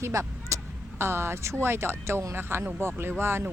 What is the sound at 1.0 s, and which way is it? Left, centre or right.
Speech, right.